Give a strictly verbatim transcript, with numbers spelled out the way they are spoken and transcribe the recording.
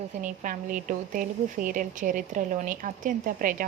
Cine family two Telugu serial చరిత్రలోని అత్యంత ప్రజా.